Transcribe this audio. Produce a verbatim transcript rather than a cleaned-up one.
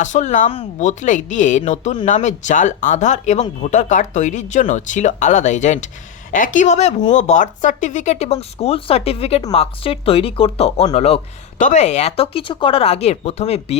আসল নাম বদলে দিয়ে নতুন নামে জাল আধার এবং ভোটার কার্ড তৈরির জন্য ছিল আলাদা এজেন্ট। একইভাবে ভুয়ো বার্থ সার্টিফিকেট এবং school certificate, marksheet তৈরি করত অন্য লোক। তবে এত কিছু করার আগে প্রথমে বিয়ে।